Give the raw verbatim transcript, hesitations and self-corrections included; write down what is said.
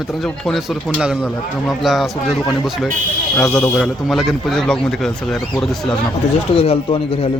मित्रांच्या फोन येतो, फोन लागणार झाला, त्यामुळे आपला सूर्या दुकानी बसलोय. राजदा वगैरे आलं, तुम्हाला गणपतीच्या ब्लॉगमध्ये कळेल सगळे. आता पोरं दिसतील अजून. आता जस्ट घरी आलतो आणि घरी आल्यानंतर.